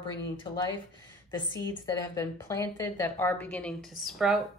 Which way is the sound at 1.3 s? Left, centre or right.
Centre.